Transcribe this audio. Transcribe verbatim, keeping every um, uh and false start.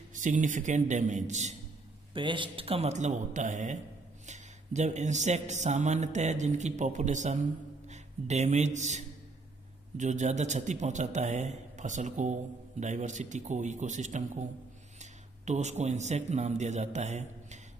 Significant damage. Pest का मतलब होता है जब इंसेक्ट सामान्यतः जिनकी पॉपुलेशन डैमेज जो ज़्यादा क्षति पहुंचाता है फसल को, डाइवर्सिटी को, इकोसिस्टम को, तो उसको इंसेक्ट नाम दिया जाता है।